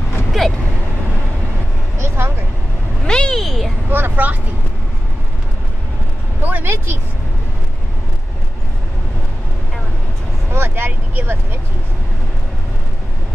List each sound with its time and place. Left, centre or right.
0.3 s speech: centre
2.0 s vehicle: right
3.1 s speech: centre
3.9 s speech: right
6.4 s speech: right
10.5 s speech: right